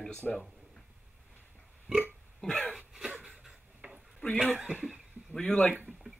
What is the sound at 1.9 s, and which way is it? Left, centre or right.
Burping, centre.